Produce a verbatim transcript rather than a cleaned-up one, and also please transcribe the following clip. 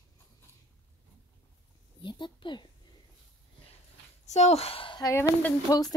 Yeah, Pepper. So, I haven't been posting.